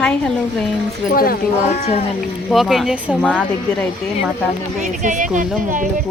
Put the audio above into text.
Hi hello friends, welcome to our channel. మా దగ్గర అయితే మా కాలనీలో ఎస్ఎస్ స్కూల్లో ముగ్గుల.